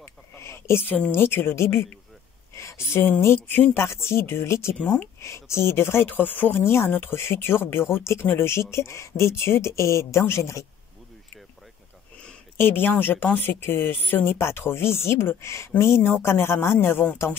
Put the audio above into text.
Et ce n'est que le début. Ce n'est qu'une partie de l'équipement qui devrait être fourni à notre futur bureau technologique d'études et d'ingénierie. Eh bien, je pense que ce n'est pas trop visible, mais nos caméramans vont en